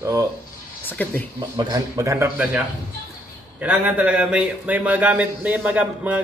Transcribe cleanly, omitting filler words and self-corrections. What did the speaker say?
So, Sakit eh. Maghanap na siya. Kailangan talaga may mga gamit, may mga